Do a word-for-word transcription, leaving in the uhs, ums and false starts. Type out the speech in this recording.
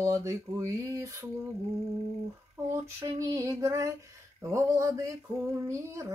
Владыку и слугу. Лучше не играй во владыку мира.